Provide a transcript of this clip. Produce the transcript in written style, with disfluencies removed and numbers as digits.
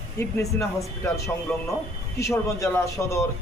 ইবনে সিনা hospital সংলগ্ন কিশোরগঞ্জ জেলা সদর।